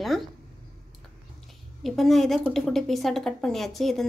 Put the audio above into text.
இப்போ நான் இதை குட்டி குட்டி பீஸாட்டு கட் பண்ணியாச்சு. இதை.